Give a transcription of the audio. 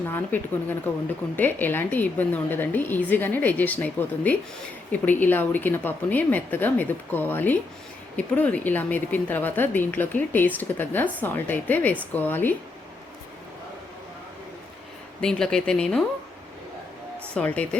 నానపెట్టుకుని కనుక వండుకుంటే ఎలాంటి ఇబ్బంది ఉండదండి, ఈజీగానే డైజెషన్ అయిపోతుంది. ఇప్పుడు ఇలా ఉడికిన పప్పుని మెత్తగా మెదుపుకోవాలి. ఇప్పుడు ఇలా మెదిపిన తర్వాత దీంట్లోకి టేస్ట్కి తగ్గ సాల్ట్ అయితే వేసుకోవాలి. దీంట్లోకైతే నేను సాల్ట్ అయితే